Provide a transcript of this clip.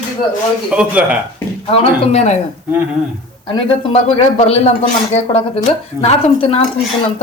ಹೋಳ್ಗಿ. ಹೌದಾ? ಅವನ ತುಂಬೇನ ಇದು. ಹ್ಮ್ ಹ್ಮ್ ಅನ್ವಿತ ತುಂಬಾಕ್ ಹೋಗಿ ಬರ್ಲಿಲ್ಲ ಅಂತ ನನ್ ಕೈ ಕೊಡಕತ್ತಿದ್ಲು. ನಾ ತುಂಬ್ತೀನಿ, ನಾ ತುಂಬ್ತೀನಿ ಅಂತ.